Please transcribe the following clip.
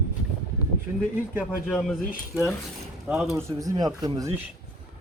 Şimdi ilk yapacağımız işlem, daha doğrusu bizim yaptığımız iş,